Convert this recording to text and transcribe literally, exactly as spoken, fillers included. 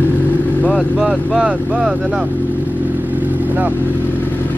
Bus bus bus bus, enough enough.